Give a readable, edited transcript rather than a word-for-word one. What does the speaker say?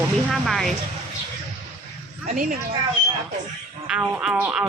มี5ใบ อันนี้100ครับผม เอา